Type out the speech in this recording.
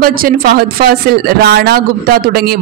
ബച്ചൻ, ഫഹദ് ഫാസിൽ, റാണ ഗുപ്ത തുടങ്ങി.